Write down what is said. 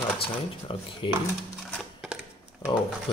Outside. Okay. Oh,